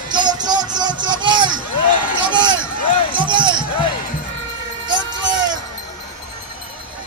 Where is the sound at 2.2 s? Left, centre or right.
Centre.